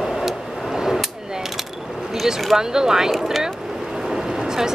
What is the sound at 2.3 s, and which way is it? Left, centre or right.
Speech, right.